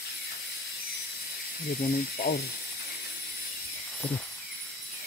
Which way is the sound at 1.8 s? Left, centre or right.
Left.